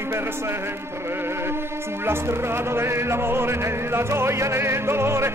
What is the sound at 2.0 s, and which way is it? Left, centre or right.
Music, right.